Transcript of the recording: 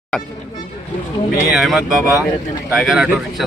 मी अहमद बाबा, tiger auto rickshaw.